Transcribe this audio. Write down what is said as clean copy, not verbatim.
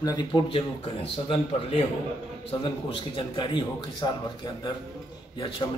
अपना रिपोर्ट जरूर करें, सदन पर ले हो, सदन को उसकी जानकारी हो कि साल भर के अंदर या 6 महीने।